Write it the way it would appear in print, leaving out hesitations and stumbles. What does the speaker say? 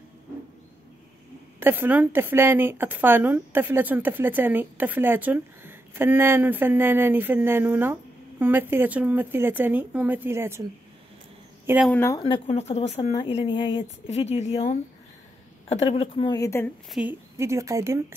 طفل، طفلان، أطفال، طفلة، طفلتان، طفلات، فنان، فنانان، فنانون، ممثلة، ممثلتان، ممثلات. إلى هنا نكون قد وصلنا إلى نهاية فيديو اليوم. أضرب لكم موعدا في فيديو قادم.